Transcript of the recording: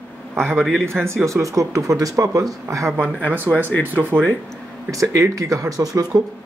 I have a really fancy oscilloscope for this purpose. I have one MSOS 804A. It's a 8 GHz oscilloscope.